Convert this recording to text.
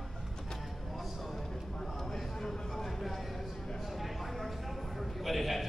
And also, But it had